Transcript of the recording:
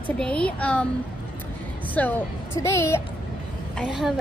Today, I have